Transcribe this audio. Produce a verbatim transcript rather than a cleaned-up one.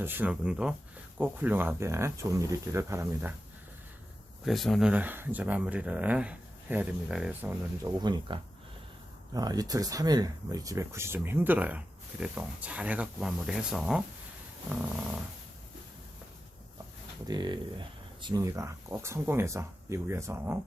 하시는 분도 꼭 훌륭하게 좋은 일이 있기를 바랍니다. 그래서 오늘 이제 마무리를 해야 됩니다. 그래서 오늘 이제 오후니까 어, 이틀 삼 일 뭐 이 집에 굿이 좀 힘들어요. 그래도 잘 해갖고 마무리해서 어, 우리 지민이가 꼭 성공해서 미국에서.